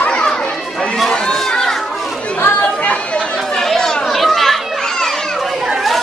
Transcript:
Get back.